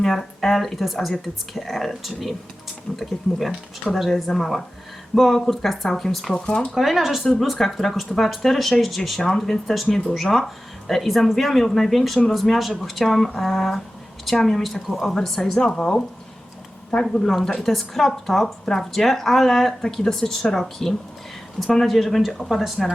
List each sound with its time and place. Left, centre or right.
0.0 s speech: centre
2.9 s speech: centre
6.3 s speech: left
6.7 s speech: centre
15.0 s a woman's voice: centre